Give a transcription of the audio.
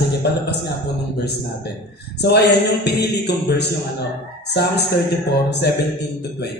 Sige, palabas nga po ng verse natin. So ayan, yung pinili kong verse, yung Psalms 34, 17 to 20.